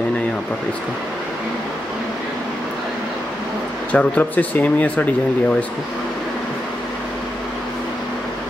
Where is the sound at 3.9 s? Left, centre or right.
Centre.